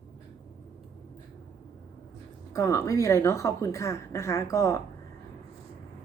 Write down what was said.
ก็ไม่มีอะไรเนาะขอบคุณค่ะนะคะ ก็